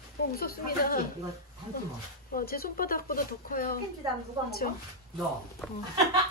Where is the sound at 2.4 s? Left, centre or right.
Left.